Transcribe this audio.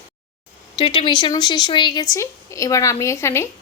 তো এটা মেশানো শেষ হয়ে গেছে। এবার আমি এখানে